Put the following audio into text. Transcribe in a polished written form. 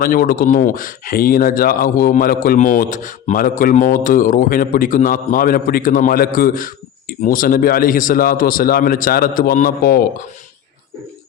പറഞ്ഞു കൊടുക്കുന്നു. ഹീന ജാഅഹു മലക്കുൽ മൗത്ത്, മലക്കുൽ മൗത്ത് റൂഹിനെ പിടിക്കുന്ന, ആത്മാവിനെ പിടിക്കുന്ന മലക്ക് മൂസ നബി അലൈഹി സ്വലാത്തു വസ്സലാമിന് ചാരത്ത് വന്നപ്പോൾ.